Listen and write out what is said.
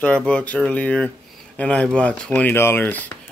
Starbucks earlier, and I bought $20.